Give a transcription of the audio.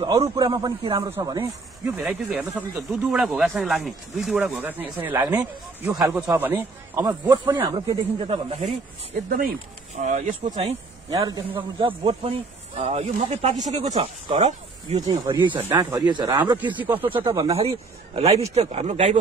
अरू कुरामा पनि के राम्रो छ भने यो भेराइटीको हेर्न सक्नुहुन्छ, दुई दुईवटा घोगा चाहिँ लाग्ने, दुई दुईवटा घोगा चाहिँ यसरी लाग्ने यो खालको छ भने अब बोट पनि हाम्रो के देखिन्छ त भन्दाखेरि एकदमै यसको चाहिँ यहाँहरू देख्न सक्नुहुन्छ बोट पनि यो मकै पाकिसकेको छ तर यो चाहिँ हरियो छ, डाँठ हरियो छ। र हाम्रो कृषि कस्तो छ त भन्दाखेरि लाइभ स्टक हाम्रो गाई।